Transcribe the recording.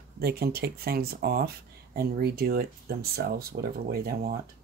They can take things off and redo it themselves, whatever way they want.